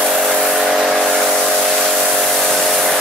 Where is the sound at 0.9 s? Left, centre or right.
Centre.